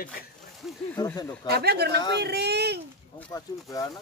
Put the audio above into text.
Tapi anggar nang piring. Wong pacul bana.